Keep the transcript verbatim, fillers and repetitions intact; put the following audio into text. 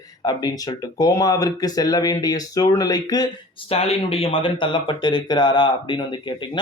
அப்படின்னு சொல்லிட்டு கோமாவிற்கு செல்ல வேண்டிய சூழ்நிலைக்கு ஸ்டாலினுடைய மகன் தள்ளப்பட்டிருக்கிறாரா அப்படின்னு வந்து கேட்டீங்கன்னா.